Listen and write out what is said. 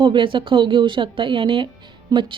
खोबऱ्याचा खव घेऊ शकता, याने मच्छी.